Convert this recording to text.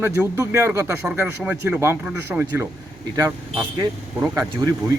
যে উদ্যোগ নেওয়ার কথা সরকারের সময় ছিল, বামফ্রন্টের সময় ছিল, এটা আজকে কোনো কার্যকরী ভূমিকা।